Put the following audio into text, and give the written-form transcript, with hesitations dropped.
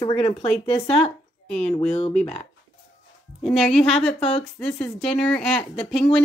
So we're going to plate this up and we'll be back. And there you have it, folks. This is dinner at the Penguin.